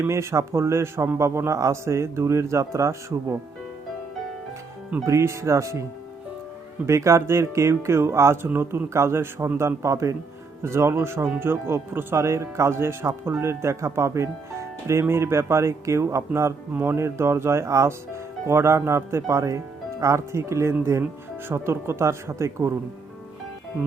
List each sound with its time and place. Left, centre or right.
0.0 s speech: right
5.0 s speech: right
6.8 s speech: right
8.4 s speech: right